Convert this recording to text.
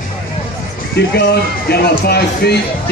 Keep going. Got about 5 feet.